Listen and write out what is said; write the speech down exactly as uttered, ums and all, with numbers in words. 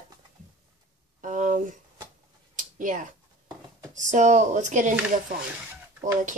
Um, yeah. So let's get into the phone. Well, the